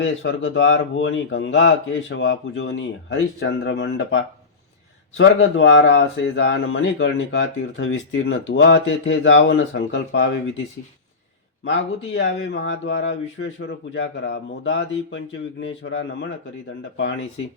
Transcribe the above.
स्वर्गद्वार भुवनी गंगा केशवा पूजोनी हरिश्चंद्र मंडपा. स्वर्गद्वारा असे जान मणिकर्णिका तीर्थ विस्तीर्ण तुवा तेथे जावन संकल्पावे विधिसी. मागुती यावे महाद्वारा विश्वेश्वर पूजा करा मोदादी पंचविघ्नेश्वरा नमन करी दंडपाणीसी.